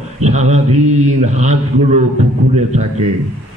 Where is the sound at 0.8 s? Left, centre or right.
Right.